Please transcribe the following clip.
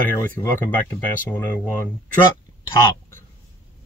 Here with you. Welcome back to Bass 101 Truck Talk.